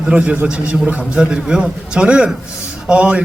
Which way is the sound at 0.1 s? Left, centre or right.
Centre.